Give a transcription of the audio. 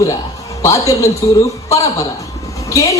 ಪಾತೆರ್ನಂಚೂರು ಪರ ಪರ. ಕೇನ್.